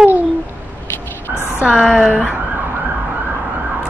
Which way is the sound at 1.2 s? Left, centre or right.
Left.